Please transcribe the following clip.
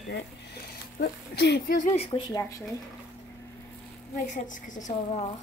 But it feels really squishy actually. It makes sense because it's all raw.